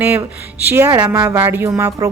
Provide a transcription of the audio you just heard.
શિયાળામાં વાડીઓમાં.